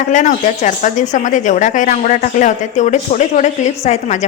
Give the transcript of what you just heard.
टाकल्या नव्हत्या. 4-5 दिवसामध्ये जेवढ्या काही रांगोळ्या टाकल्या होत्या तेवढे थोडे थोडे क्लिप्स आहेत माझ्या.